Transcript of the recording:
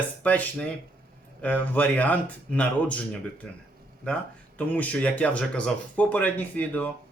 Безпечний варіант народження дитини. Да? Тому що, як я вже казав в попередніх відео,